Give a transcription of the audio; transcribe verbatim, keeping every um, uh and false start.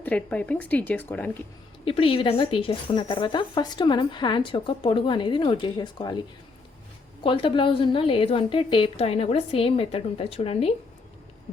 Thread piping stitch చేసుకోవడానికి. ఇప్పుడు ఈ విధంగా తీసేసుకున్న తర్వాత ఫస్ట్ మనం హ్యాండ్స్ యొక్క పొడుగు అనేది నోట్ చేసేసుకోవాలి. కొలత బ్లౌజ్ ఉన్నా లేదు అంటే టేప్తో అయినా కూడా సేమ్ మెథడ్ ఉంటుంది చూడండి.